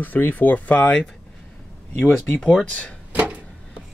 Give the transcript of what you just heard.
3, 4, 5 USB ports.